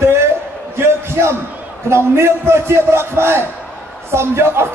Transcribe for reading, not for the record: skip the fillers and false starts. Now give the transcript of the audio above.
ទេយើងខ្ញុំក្នុងនាមប្រជាពលរដ្ឋខ្មែរសូមយកឱ